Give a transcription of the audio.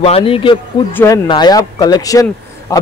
दीवानी के कुछ जो है नायाब कलेक्शन।